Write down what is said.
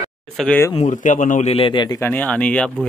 सगळे मूर्त्या बनवलेल्या आहेत या ठिकाणी आणि या.